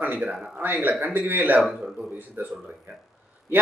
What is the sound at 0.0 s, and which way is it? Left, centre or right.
A man's voice, right.